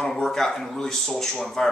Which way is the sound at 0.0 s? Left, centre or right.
Centre.